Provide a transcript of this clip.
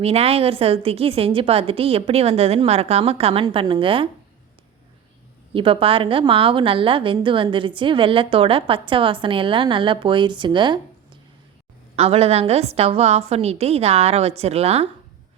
விநாயகர் சதுர்த்திக்கு செஞ்சு பார்த்துட்டு எப்படி வந்ததுன்னு மறக்காமல் கமெண்ட் பண்ணுங்கள். இப்போ பாருங்கள், மாவு நல்லா வெந்து வந்துருச்சு. வெல்லத்தோட பச்சை வாசனையெல்லாம் நல்லா போயிருச்சுங்க. அவ்வளோதாங்க. ஸ்டவ்வை ஆஃப் பண்ணிவிட்டு இதை ஆற வச்சிடலாம்.